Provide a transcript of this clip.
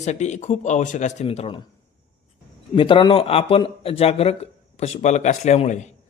साठी खूप आवश्यक असते. मित्रांनो, आपण जागरूक पशुपालक असल्यामुळे.